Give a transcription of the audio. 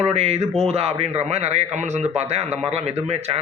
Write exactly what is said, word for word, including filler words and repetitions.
உங்களுடைய இது போகுதா அப்படின்ற மாதிரி நிறைய கமெண்ட்ஸ் வந்து பார்த்தேன். அந்த மாதிரிலாம் எதுவுமே சான்ஸ்.